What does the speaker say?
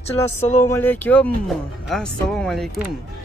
Assalomu alaykum. Assalomu alaykum.